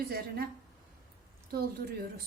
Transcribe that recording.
Üzerine dolduruyoruz.